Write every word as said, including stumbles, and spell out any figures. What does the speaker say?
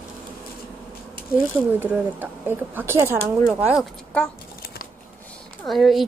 이렇게 보여드려야겠다. 이거 바퀴가 잘 안 굴러가요. 그니까? 아, 이.